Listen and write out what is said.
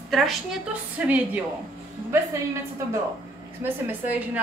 Strašně to svědilo. Vůbec nevíme, co to bylo. Tak jsme si mysleli, že